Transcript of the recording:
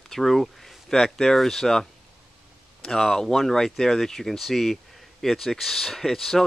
Through. In fact, there's one right there that you can see. It's so